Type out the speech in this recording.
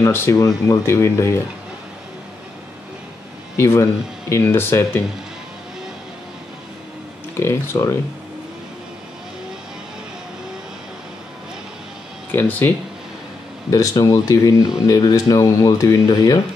Cannot see multi-window here, even in the setting. Okay, sorry. You can see there is no multi-window here.